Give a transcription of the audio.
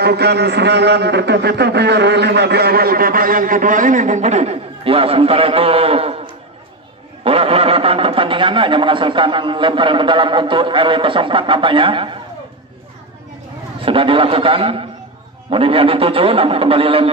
Bukan serangan bertubi-tubi RW 5 di awal babak yang kedua ini, Bung Budi. Ya, sementara itu bola keluar lapangan pertandingan hanya menghasilkan lemparan ke dalam untuk RW 04 nampaknya. Sudah dilakukan. Munir yang dituju, namun kembali.